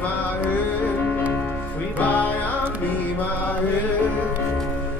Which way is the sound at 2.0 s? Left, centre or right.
Left.